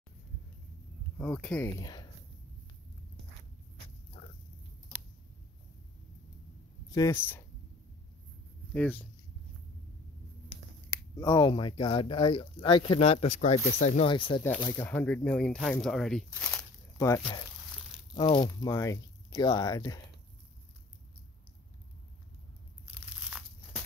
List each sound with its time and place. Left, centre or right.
1.1 s speech: centre
6.9 s speech: centre
8.7 s speech: centre
10.9 s speech: centre
14.8 s speech: centre
22.8 s crumpling: centre